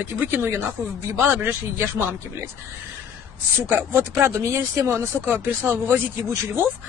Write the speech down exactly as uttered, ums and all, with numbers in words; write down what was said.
И выкину ее нахуй в ебало ближайшей ешмамки, блядь. Сука, вот правда, у меня нервная система настолько перестала вывозить ебучий Львов.